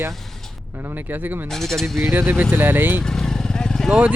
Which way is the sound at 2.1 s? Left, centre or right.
Right.